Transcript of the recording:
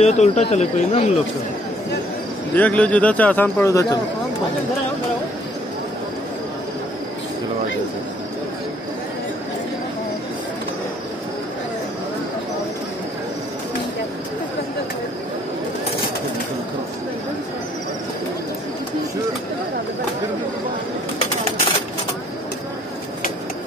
ये तो उल्टा चले कोई ना हम लोग से। देख लो जिधर से आसान पड़े उधर चलो। चलो आ जाते।